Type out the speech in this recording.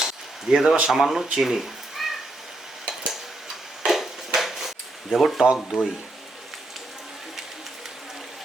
দিয়ে দেবো সামান্য চিনি, দেবো টক দই।